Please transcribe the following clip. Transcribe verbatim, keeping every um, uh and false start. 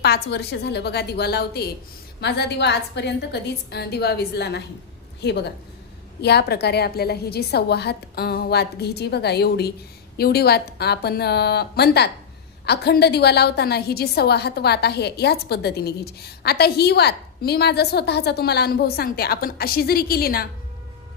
पाच वर्ष झालं बघा दिवा लावते, माझा दिवा आजपर्यंत कधीच अ, दिवा विजला नाही. हे बघा, या प्रकारे आपल्याला ही जी सव्वा हात अ, वात घ्यायची बघा, एवढी एवढी वात आपण अ, म्हणतात अखंड दिवा लावताना ही जी सव्वा हात वात आहे याच पद्धतीने घ्यायची. आता ही वात मी माझा स्वतःचा तुम्हाला अनुभव सांगते, आपण अशी जरी केली ना.